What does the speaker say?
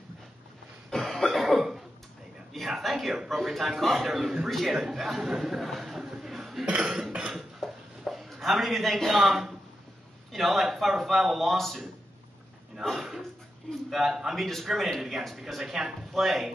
Yeah, thank you. Appropriate time cough there, Luke. Appreciate it. Yeah. How many of you think, you know, like if I were to file a lawsuit, you know, that I'm being discriminated against because I can't play